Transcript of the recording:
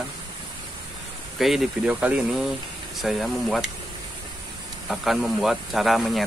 Oke, di video kali ini saya akan membuat cara menyetak.